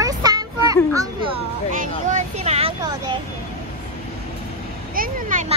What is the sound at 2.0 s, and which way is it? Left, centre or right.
Speech, centre.